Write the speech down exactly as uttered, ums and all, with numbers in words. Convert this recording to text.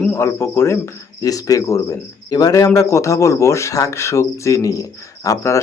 অল্প করে স্প্রে করবেন। এবারে আমরা কথা বলবো শাক সবজি নিয়ে। আপনারা।